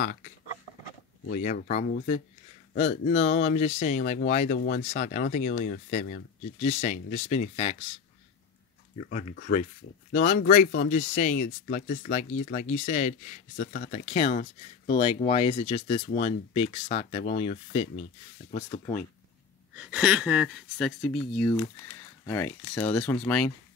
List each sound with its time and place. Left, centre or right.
0.0 s speech: left
1.3 s speech: left
9.5 s speech: left
19.7 s speech: centre